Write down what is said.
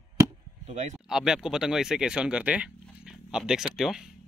तो गाइस अब मैं आपको बताऊंगा इसे कैसे ऑन करते हैं। आप देख सकते हो।